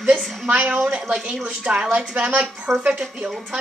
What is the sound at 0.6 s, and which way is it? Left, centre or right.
A woman's voice, right.